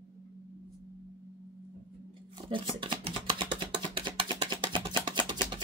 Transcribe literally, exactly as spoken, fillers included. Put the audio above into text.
That's it.